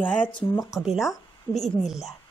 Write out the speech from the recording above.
مقبلة بإذن الله.